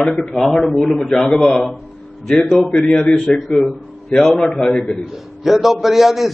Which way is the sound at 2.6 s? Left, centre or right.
Centre.